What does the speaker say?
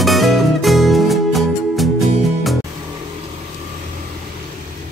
(no speech)